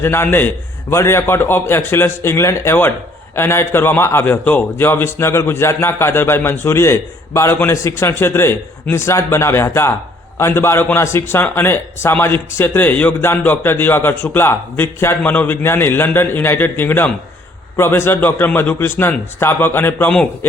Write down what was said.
સર્જનારને World Record of Excellence England Award એનાયત કરવામાં આવ્યો હતો. જેવા વિસનગર, ગુજરાતના કાદરભાઈ મંસૂરીએ બાળકોને શિક્ષણ ક્ષેત્રે નિષ્ણાત બનાવ્યા હતા. અંધ બાળકોના શિક્ષણ અને સામાજિક ક્ષેત્રે યોગદાન ડોક્ટર દિવાકર શુક્લા, વિખ્યાત મનોવિજ્ઞાની, London, United Kingdom. Professor doctor Madhukrishnan, સ્થાપક અને પ્રમુખ.